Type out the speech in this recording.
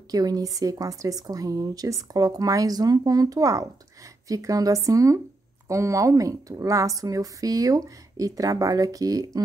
Que eu iniciei com as 3 correntes, coloco mais um ponto alto, ficando assim com um aumento. Laço meu fio e trabalho aqui.